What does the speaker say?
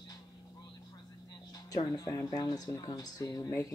Trying to find balance when it comes to making.